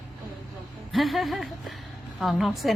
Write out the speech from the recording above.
ออกนอกเส้น